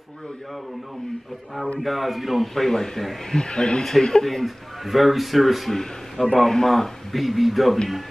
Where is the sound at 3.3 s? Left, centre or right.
Centre.